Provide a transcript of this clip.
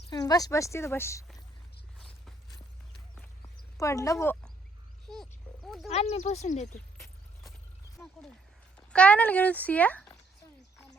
बस बस तिथं बस. पडलं बो. आणि मी पुसून देते. काय आणायला गेलो सिया?